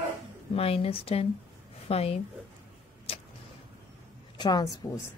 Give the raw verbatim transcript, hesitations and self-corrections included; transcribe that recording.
minus ten, five transpose.